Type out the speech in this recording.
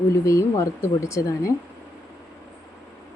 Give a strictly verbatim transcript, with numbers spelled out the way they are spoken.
ഉലുവയും വറുത്ത് പൊടിച്ചതാണ്.